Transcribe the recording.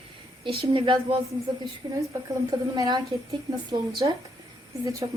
Eşimle biraz boğazımıza düşkünüz. Bakalım tadını merak ettik. Nasıl olacak? Biz de çok